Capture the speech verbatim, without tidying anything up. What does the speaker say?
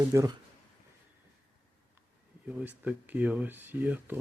Вибір. І ось такі ось є.